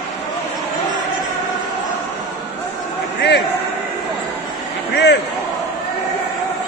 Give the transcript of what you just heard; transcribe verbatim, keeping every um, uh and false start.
Апрель! Апрель!